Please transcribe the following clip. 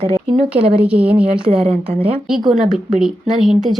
ಇನ್ನು ಕೆಲವರಿಗೆ ಏನು ಹೇಳ್ತಿದ್ದಾರೆ ಅಂತಂದ್ರೆ, ಈಗೋನ ಬಿಟ್ಬಿಡಿ, ನನ್ನ ಹೆಂಡತಿ.